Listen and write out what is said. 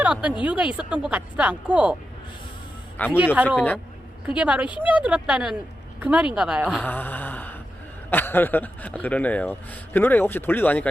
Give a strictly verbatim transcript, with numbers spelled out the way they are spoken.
어떤 이유가 있었던 것 같지도 않고 그게 아무 이유 없이 바로 그냥? 그게 바로 힘이 들었다는 그 말인가 봐요. 아, 아, 그러네요. 그 노래 혹시 돌리도 아닐까요?